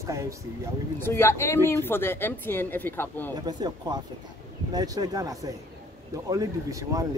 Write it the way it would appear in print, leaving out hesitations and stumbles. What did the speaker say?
Sky FC, we are waving. So you are aiming for the MTN FA Cup? Yɛpɛ sɛ yɛkɔ Africa na ɛkyerɛ Ghana sɛ the only Division One.